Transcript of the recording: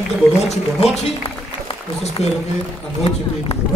Bon nochi, bon nochi. Nos ta spera ku anochi aki di.